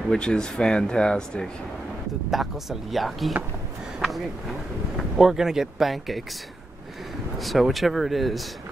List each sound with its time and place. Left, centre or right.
0.1 s speech: centre
2.3 s speech: centre
4.9 s speech: centre
7.3 s speech: centre